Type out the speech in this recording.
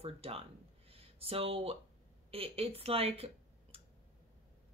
Overdone. So it's like,